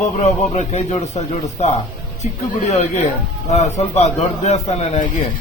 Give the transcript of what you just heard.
ಒಬ್ಬೊಬ್ರೆ ಒಬ್ಬೊಬ್ರೆ ಕೈ ಜೋಡಿಸ್ತಾ ಜೋಡಿಸ್ತಾ ಚಿಕ್ಕ ಗುಡಿ ಹೋಗಿ ಸ್ವಲ್ಪ ದೊಡ್ಡ ದೇವಸ್ಥಾನನೇ ಆಗಿ.